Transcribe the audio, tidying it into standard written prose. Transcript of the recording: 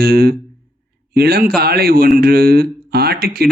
இளங்காளை ஒன்று ஆட்டுக்கிடா.